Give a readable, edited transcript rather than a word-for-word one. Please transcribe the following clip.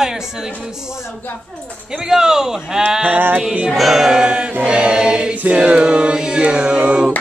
Silly goose. Here we go. Happy birthday to you.